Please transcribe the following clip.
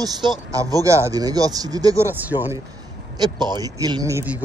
Giusto, avvocati, negozi di decorazioni e poi il mitico.